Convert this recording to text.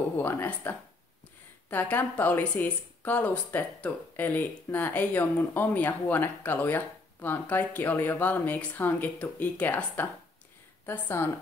Makuuhuoneesta. Tää kämppä oli siis kalustettu, eli nämä ei ole mun omia huonekaluja, vaan kaikki oli jo valmiiksi hankittu Ikeasta. Tässä on